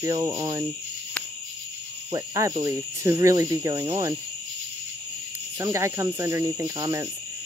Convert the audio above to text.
Spiel on what I believe to really be going on. Some guy comes underneath and comments.